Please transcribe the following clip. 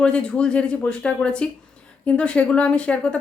করেছি, ঝুল ঝেড়েছি, পরিষ্কার করেছি, কিন্তু সেগুলো আমি শেয়ার করতে।